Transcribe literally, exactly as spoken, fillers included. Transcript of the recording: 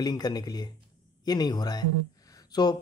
करने के लिए, ये नहीं हो रहा है। सो।